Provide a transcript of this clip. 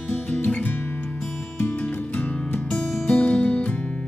(no speech)